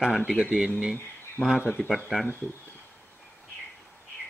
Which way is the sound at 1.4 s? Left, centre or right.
Left.